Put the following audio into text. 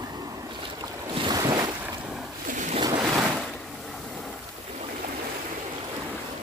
(no speech)